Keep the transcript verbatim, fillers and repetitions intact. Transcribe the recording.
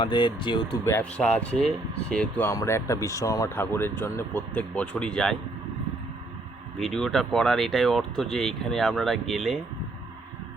আমাদের যেহেতু ব্যবসা আছে, সেহেতু আমরা একটা বিশ্বকর্মা ঠাকুরের জন্য প্রত্যেক বছরই যাই। ভিডিওটা করার এটাই অর্থ যে এইখানে আপনারা গেলে।